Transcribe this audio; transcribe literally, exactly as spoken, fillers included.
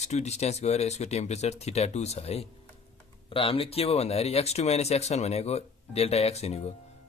To distance गएर यसको temperature theta two छ है। र हामीले के भयो भन्दाखेरि x two minus x one भनेको डेल्टा एक्स हुने भयो।